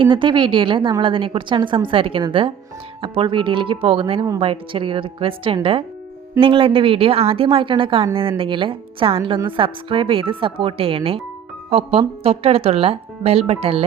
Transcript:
ഇന്നത്തെ വീഡിയോയിൽ നമ്മളതിനെക്കുറിച്ചാണ് സംസാരിക്കുന്നത്. അപ്പോൾ വീഡിയോയിലേക്ക് പോകുന്നതിന് മുമ്പായിട്ട് ചെറിയൊരു റിക്വസ്റ്റ് ഉണ്ട്. നിങ്ങൾ എന്റെ വീഡിയോ ആദ്യമായിട്ടാണ് കാണുന്നതെന്നുണ്ടെങ്കിൽ ചാനലൊന്ന് സബ്സ്ക്രൈബ് ചെയ്ത് സപ്പോർട്ട് ചെയ്യണേ. ഒപ്പം തൊട്ടടുത്തുള്ള ബെൽ ബട്ടണിൽ